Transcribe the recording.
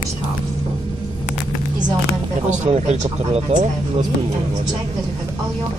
Please open the Po prawej stronie helikopter lata i nas filmuje ładnie. Check that you have all your